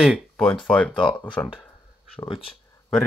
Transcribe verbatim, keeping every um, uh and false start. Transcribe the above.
Three point five thousand. So it's very.